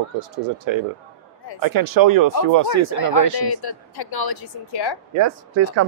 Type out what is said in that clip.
To the table. Yes. I can show you a few of these innovations. Are they the technologies in here? Yes, please come.